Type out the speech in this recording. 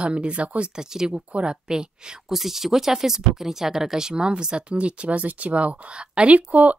Duhamiriza ko zitakiri gukora pe. Gusa iki kigo cya Facebook nticyagaragaje impamvu zatumye iki kibazo kibaho, ariko.